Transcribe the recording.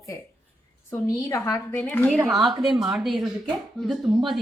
Okay, so ನೀರು ಹಾಕ್ದೇನೆ. ನೀರು ಹಾಕದೆ ಮಾಡದೇ ಇರೋದಕ್ಕೆ ಇದು ತುಂಬಾ.